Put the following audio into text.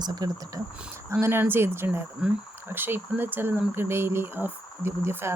ഒക്കെ എടുത്തിട്ട് അങ്ങനെയാണ് ചെയ്തിട്ടുണ്ടായിരുന്നത്. പക്ഷേ ഇപ്പം എന്ന് വെച്ചാൽ നമുക്ക് ഡെയിലി പുതിയ പുതിയ.